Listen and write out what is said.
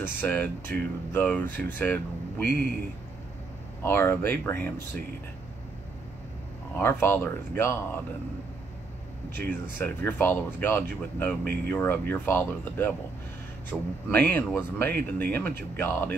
Said to those who said, we are of Abraham's seed. Our father is God. And Jesus said, if your father was God, you would know me. You're of your father, the devil. So man was made in the image of God.